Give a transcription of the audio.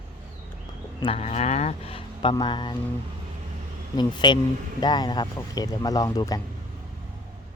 หนาประมาณ 1 เซนได้นะครับ โอเค เดี๋ยวมาลองดูกัน